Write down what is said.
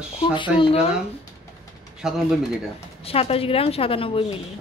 খুব সুন্দর। 27 গ্রাম 97 মিলি এটা। 27 গ্রাম 97 মিলি।